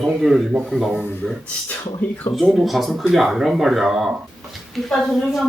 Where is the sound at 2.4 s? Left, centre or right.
Centre.